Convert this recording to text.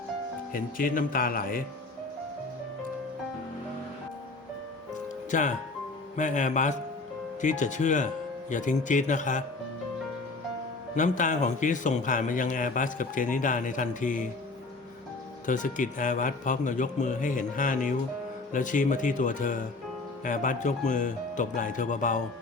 เห็นจี๊ดน้ำตาไหล จ้า แม่แอร์บัส จี๊ดจะเชื่อ อย่าทิ้งจี๊ดนะคะ น้ำตาของจี๊ดส่งผ่านมายังแอร์บัสกับเจนิดาในทันที เธอสะกิดแอร์บัสพร้อมกับยกมือให้เห็น5 นิ้ว แล้วชี้มาที่ตัวเธอ แอร์บัสยกมือตบไหล่เธอเบาๆ